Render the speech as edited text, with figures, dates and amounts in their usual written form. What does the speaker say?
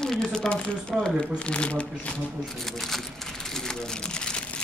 Ну, если там все исправили, пусть либо отпишут на почту, либо перезвонят.